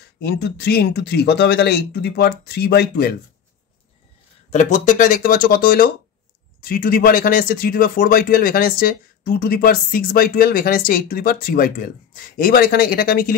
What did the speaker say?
Into three into three কত হবে তাহলে? Eight to the power three by 12। তাহলে প্রত্যেকটাই দেখতে পাচ্ছ কত এলো? Three to the পাওয়ার, এখানে এসছে three to the power four by 12, এখানে এসছে two to the power six by 12, এখানে এসছে eight to the power three by 12। এইবার এখানে এটাকে আমি কি